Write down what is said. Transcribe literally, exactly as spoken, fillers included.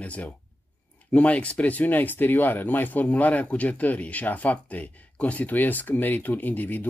Dumnezeu. Numai expresiunea exterioară, numai formularea cugetării și a faptei constituiesc meritul individului.